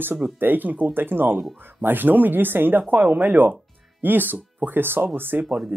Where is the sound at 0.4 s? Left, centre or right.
Right.